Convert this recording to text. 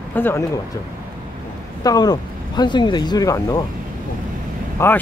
환승 안 된 거 맞죠? 딱 하면은 환승입니다 이 소리가 안 나와. 아.